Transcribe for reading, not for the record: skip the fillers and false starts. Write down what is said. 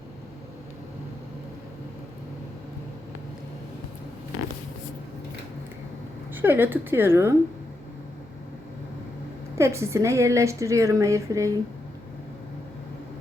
Şöyle tutuyorum. Tepsisine yerleştiriyorum airfryer'in.